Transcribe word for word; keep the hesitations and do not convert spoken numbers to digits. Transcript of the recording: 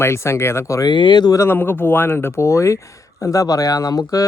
മയിൽ സങ്കേതം. കുറേ ദൂരം നമുക്ക് പോകാനുണ്ട്. പോയി എന്താ പറയുക, നമുക്ക്.